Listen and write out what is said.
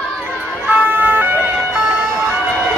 (no speech)